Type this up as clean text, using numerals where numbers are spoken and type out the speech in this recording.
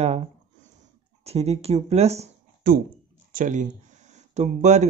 3q plus 2। चलिए तो वर्ग।